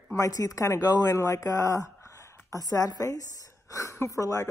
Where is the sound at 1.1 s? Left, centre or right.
Left.